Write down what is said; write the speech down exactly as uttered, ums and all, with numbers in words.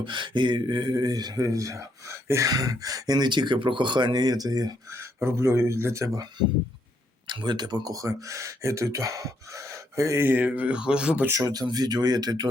І, і, і, і, і не тільки про кохання, і це я роблю і для тебе. Бо я тебе кохаю. І це, і то. І вибач, що там відео є, то.